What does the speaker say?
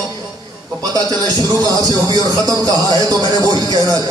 तो पता चले शुरू कहां से हुई और खत्म कहां है, तो मैंने वही कहना।